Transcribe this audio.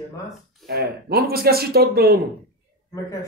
É massa? É. Não consegui assistir todo, não, mano. Como é que é?